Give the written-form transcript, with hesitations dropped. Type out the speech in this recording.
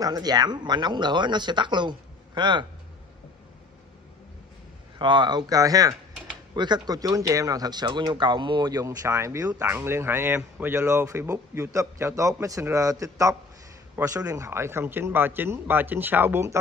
Là nó giảm, mà nóng nữa nó sẽ tắt luôn ha. Rồi ok ha. Quý khách cô chú anh chị em nào thật sự có nhu cầu mua dùng xài biếu tặng liên hệ em qua Zalo, Facebook, YouTube, Chợ Tốt, Messenger, TikTok qua số điện thoại 0939 396 4.